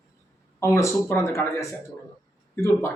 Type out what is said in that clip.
அவங்கள சூப்பராக அந்த காலேஜில் சேர்த்து விடலாம். இது ஒரு பாக்கியம்.